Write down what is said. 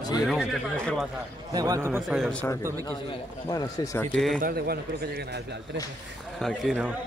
Sí, no. Que si no estorbas Da igual, tú ponte Bueno, le falla el saque. Miqui, sí. Bueno, sí, aquí. Total, da igual, no creo que lleguen al 13. Aquí no.